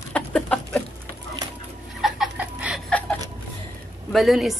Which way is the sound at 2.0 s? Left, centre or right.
Centre.